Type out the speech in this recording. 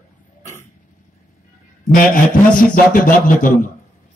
मैं ऐतिहासिक बातें बाद में करूंगा।